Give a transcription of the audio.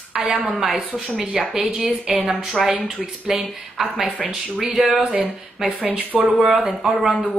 I am on my social media pages and I'm trying to explain at my French readers and my French followers and all around the